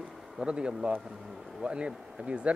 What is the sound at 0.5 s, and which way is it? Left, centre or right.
Speech, right.